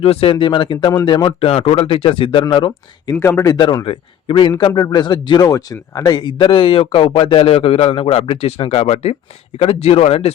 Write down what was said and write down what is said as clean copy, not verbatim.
చూస్తే ఏంది, మనకి ఇంతకుముందు ఏమో టోటల్ టీచర్స్ ఇద్దరు ఉన్నారు, ఇన్కంప్లీట్ ఇద్దరు ఉన్నారు. ఇప్పుడు ఇన్కంప్లీట్ ప్లేస్లో 0 వచ్చింది. అంటే ఇద్దరు యొక్క ఉపాధ్యాయుల యొక్క వివరాలను కూడా అప్డేట్ చేసినాం కాబట్టి ఇక్కడ 0 అనేది.